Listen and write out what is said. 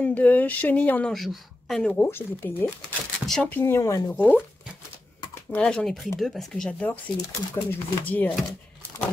De chenilles en Anjou, 1 euro, je les ai payés. Champignons, 1 euro. Voilà, j'en ai pris deux parce que j'adore. C'est les coupes, comme je vous ai dit.